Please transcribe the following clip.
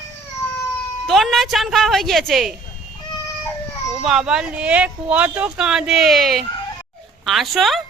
তোর নয় চান খাওয়া হয়ে গিয়েছে। ও বাবা লে, কত কাঁদে। আসো।